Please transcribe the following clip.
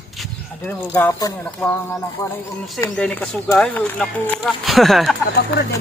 Adire mo gapon nga nakuha nga nang kuan ay unsim dai ni kasugay nakura. Kapakura.